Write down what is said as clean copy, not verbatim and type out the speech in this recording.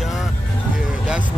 Yeah, that's